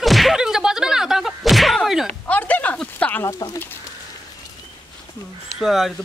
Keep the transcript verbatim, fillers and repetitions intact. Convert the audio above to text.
छोरी में जे बजबै ना त छोड़बै नै। और दे ना कुत्ता न त। सर।